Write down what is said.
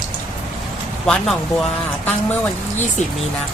วัดหนองบัวตั้งเมื่อวันที่ 20 มีนา